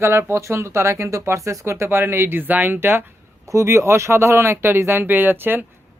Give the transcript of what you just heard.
Colour পছন্দ তারা কিন্তু পারচেস করতে পারেন এই ডিজাইনটা। খুবই অসাধারণ একটা ডিজাইন পেয়ে যাচ্ছেন।